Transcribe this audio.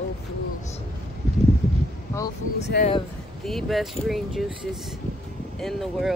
Whole Foods. Whole Foods have the best green juices in the world.